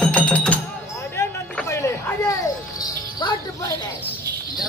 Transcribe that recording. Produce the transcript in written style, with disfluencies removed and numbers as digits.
அடே நந்தி பயலே. அடே பாட்டு பயலே.